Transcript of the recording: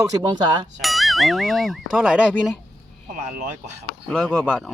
60 องศา ใช่ อ๋อ เท่าไหร่ได้พี่เนี่ย ประมาณ 100 กว่า 100 กว่าบาท.